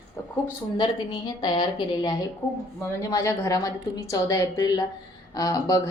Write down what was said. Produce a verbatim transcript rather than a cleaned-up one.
तर खूप सुंदर तिने हे तयार केलेले आहे. खूप म्हणजे माझ्या घरामध्ये तुम्ही चौदा एप्रिलला बघा.